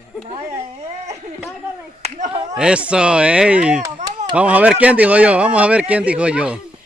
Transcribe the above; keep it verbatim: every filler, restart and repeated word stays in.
Vaya, eh. No. Eso, ey. Vamos a ver quién dijo yo, vamos a ver quién dijo yo.